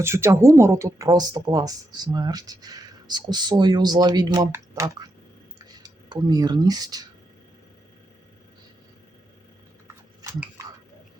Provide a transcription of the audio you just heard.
Почуття гумору тут просто клас. Смерть з косою, зла відьма. Так. Помірність. Так.